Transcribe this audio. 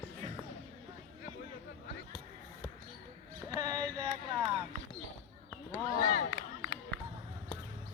এই যে 1 রান।